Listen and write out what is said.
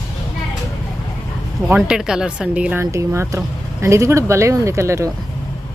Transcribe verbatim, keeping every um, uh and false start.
Wanted colours అండి ఇలాంటివి మాత్రం. అండ్ ఇది కూడా భలే ఉంది కలరు.